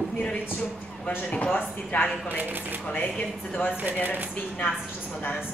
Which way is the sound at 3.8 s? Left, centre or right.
Right.